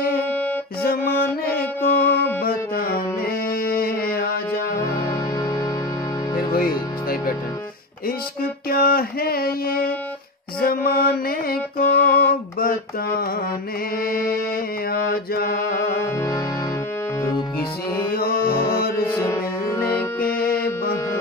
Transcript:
ज़माने को बताने आजा। फिर वही स्थायी पैटर्न। इश्क क्या है ये ज़माने को बताने आजा, तू किसी और से मिलने के बहाने।